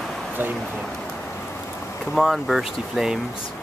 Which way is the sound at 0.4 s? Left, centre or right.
Right.